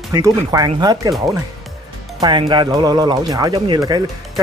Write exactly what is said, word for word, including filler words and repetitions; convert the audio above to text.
Nghiên cứu mình khoan hết cái lỗ này, khoan ra lỗ lỗ lỗ, lỗ nhỏ giống như là cái cái.